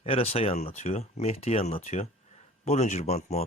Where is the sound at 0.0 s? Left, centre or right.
Left.